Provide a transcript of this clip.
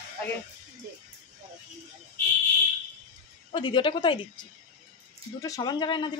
আগে। ও দিদি, ওটা কোথায় দিচ্ছি? দুটো সমান জায়গায় না দিলে।